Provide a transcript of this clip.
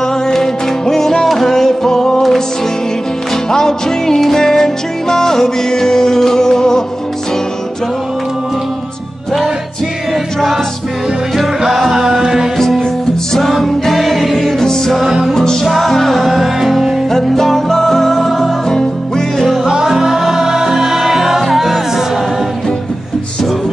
When I fall asleep, I'll dream and dream of you. So don't let teardrops fill your eyes. Someday the sun will shine and our love will light up the sun. So.